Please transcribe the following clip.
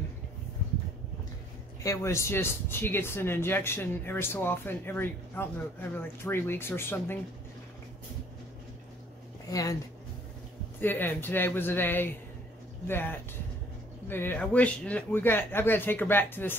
It was just, she gets an injection every so often, every, I don't know, every like 3 weeks or something. And today was a day that I wish I've got to take her back to the